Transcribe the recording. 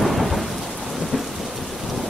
(no speech)